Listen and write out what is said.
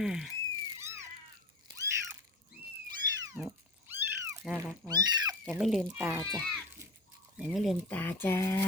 น่ารักไหมยังไม่ลืมตาจ้ะ ยังไม่ลืมตาจ้า